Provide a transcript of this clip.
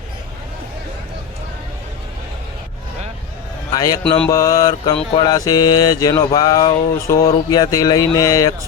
આ એક નંબર કંકોડા છે, જેનો ભાવ 100 રૂપિયાથી લઈને.